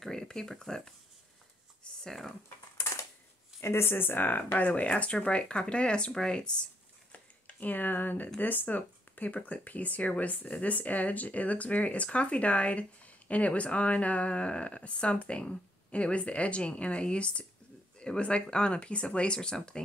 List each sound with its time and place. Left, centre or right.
0.0 s speech: centre
2.0 s speech: centre
3.6 s speech: left; by 6.5 s centre
7.1 s a sound: left
8.4 s speech: left